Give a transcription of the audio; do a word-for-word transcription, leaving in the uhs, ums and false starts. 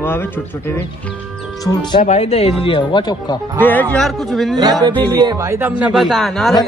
वहाँ पे छोटे छोटे भी। छोटे भाई दहेज लिया होगा चौका। दहेज यार कुछ भी नहीं लिया। भी लिए भाई तुमने बताया ना।